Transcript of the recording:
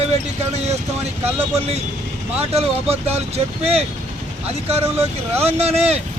ప్రైవేటీకరణ చేస్తామని కళ్ళబొల్లి మాటలు అబద్ధాలు చెప్పి అధికారంలోకి రాగానే.